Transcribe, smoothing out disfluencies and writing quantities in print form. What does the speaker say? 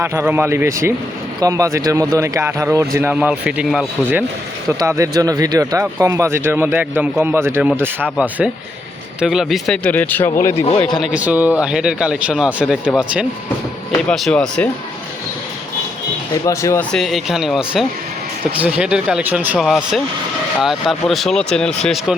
18 মালই বেশি। কম বাজেটের মধ্যে অনেকে 18 অরিজিনাল মাল, ফিটিং মাল খুঁজেন, তো তাদের জন্য ভিডিওটা। কম বাজেটের মধ্যে, একদম কম বাজেটের মধ্যে সাপ আছে। তো এগুলো বিস্তারিত রেট সহ বলে দিব। এখানে কিছু হেডের কালেকশনও আছে, দেখতে পাচ্ছেন। এই পাশেও আছে, এই পাশেও আছে, এখানেও আছে। তো কিছু হেডের কালেকশন সহ আছে। আর তারপরে 16 চ্যানেল ফ্রেশ।